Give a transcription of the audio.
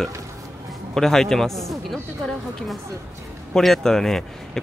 これ履いてます。飛行機乗ってから履きます。これやったらね、